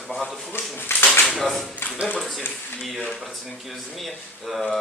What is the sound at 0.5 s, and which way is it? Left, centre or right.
Speech, left.